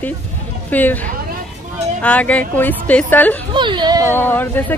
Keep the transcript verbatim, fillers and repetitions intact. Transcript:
फिर आ गए कोई स्पेशल। और जैसे।